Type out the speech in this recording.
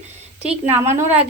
ঠিক নামানোর আগে।